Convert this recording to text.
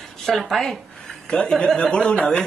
Yo las pagué. Y me acuerdo una vez.